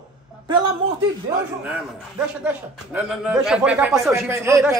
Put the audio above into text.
Pelo amor de Deus, João. Não, mano. Deixa, deixa. Não, não, não. Deixa, eu vou ligar pra seu Gibson. Não, deixa.